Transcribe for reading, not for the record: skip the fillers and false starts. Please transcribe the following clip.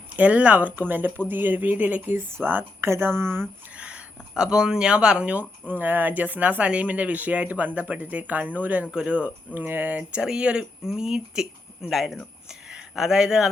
എല്ലാവർക്കും എന്റെ പുതിയൊരു വീഡിയോയിലേക്ക് സ്വാഗതം. അപ്പം ഞാൻ പറഞ്ഞു, ജസ്ന സലീമിന്റെ വിഷയമായിട്ട് ബന്ധപ്പെട്ടിട്ട് കണ്ണൂർ എനിക്കൊരു ചെറിയൊരു മീറ്റിംഗ് ഉണ്ടായിരുന്നു. അതായത്